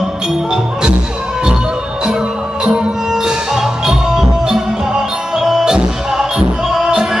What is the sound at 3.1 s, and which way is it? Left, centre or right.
Music, centre.